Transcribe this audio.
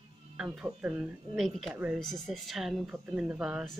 And put them, maybe get roses this time and put them in the vases.